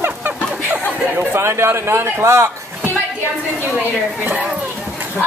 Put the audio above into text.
You'll find out at 9 o'clock. He might dance with you later if you're lucky.